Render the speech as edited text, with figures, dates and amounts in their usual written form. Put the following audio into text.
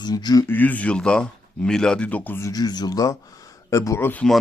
Yüzyılda, miladi 9. yüzyılda Ebu Osman.